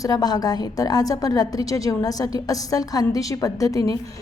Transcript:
दुसरा भाग आहे. तर आज आपण रात्रीच्या जेवणासाठी अस्सल खानदेशी पद्धतीने.